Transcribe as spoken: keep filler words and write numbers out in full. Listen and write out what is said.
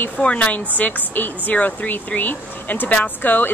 four nine six, eight zero three three, and Tabasco.